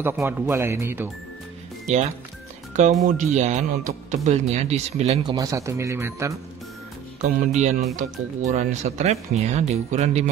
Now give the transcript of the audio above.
1,2 lah ini itu ya. Kemudian untuk tebelnya di 9,1 mm. Kemudian untuk ukuran strapnya di ukuran